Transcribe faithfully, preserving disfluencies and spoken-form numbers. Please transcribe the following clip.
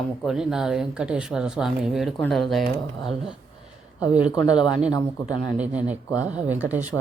నమ్ముకొని నా వెంకటేశ్వర స్వామి ఏడుకొండల దయ వల్ల ఆ ఏడుకొండల వాడిని నమ్ముకుంటానండి నేను ఎక్కువ. వెంకటేశ్వర.